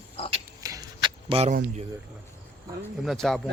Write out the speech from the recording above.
12માં ગયો એટલે એમના ચા.